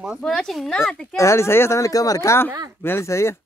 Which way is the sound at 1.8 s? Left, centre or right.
Left.